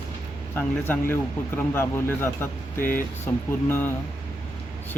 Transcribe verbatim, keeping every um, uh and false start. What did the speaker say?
चांगले चांगले उपक्रम राबवले जातात. ते संपूर्ण.